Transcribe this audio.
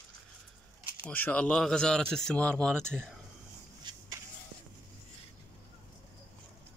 ما شاء الله غزارة الثمار مالتها.